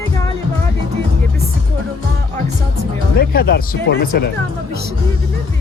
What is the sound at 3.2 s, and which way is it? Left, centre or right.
Speech, left.